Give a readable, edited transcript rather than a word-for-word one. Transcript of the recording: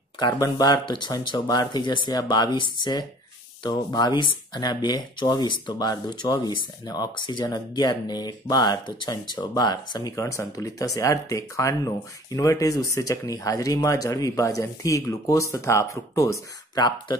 Carbon 12, તો 6 6 12 થઈ જશે. આ 22 છે તો 22 અને આ 2 24, તો 12 દુ 24 અને ઓક્સિજન 11 ને 1 12, તો 6 6 12. સમીકરણ સંતુલિત થશે. આ રીતે ખાંડનું ઇન્વર્ટેઝ ઉત્સેચકની હાજરીમાં જળ વિભાજનથી ગ્લુકોઝ તથા ફ્રુક્ટોઝ પ્રાપ્ત.